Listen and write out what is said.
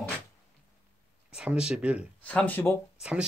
31. 35?